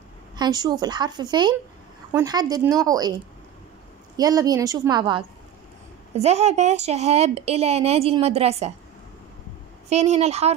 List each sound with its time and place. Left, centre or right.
0.4 s speech: centre
4.2 s speech: centre
9.8 s speech: right